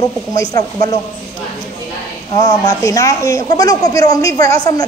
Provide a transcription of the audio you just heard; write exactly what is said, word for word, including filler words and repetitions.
Grupo kung maestra kabalo. Ah, mga tinai. Kabalo ko pero ang liver asam na.